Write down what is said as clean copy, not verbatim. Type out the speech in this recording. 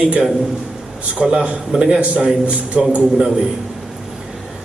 Sekolah Menengah Sains Tuanku Munawir.